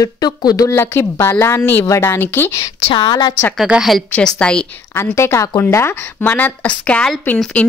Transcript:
జుట్టు కుదుళ్ళకి బలాన్ని ఇవ్వడానికి చాలా చక్కగా హెల్ప్ చేస్తాయి. అంతేకాకుండా మన స్కాల్ప్.